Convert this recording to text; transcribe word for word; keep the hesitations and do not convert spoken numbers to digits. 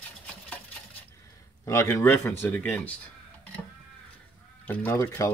And I can reference it against another color.